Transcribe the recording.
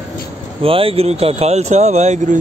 वाहेगुरु का खालसा, वाहेगुरु।